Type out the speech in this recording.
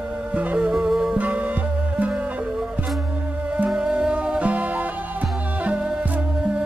(no speech)